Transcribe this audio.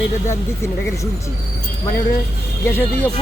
এটা আমি দেখছি না, এটা খালি শুনছি, মানে ওটা গ্যাসে দিয়ে।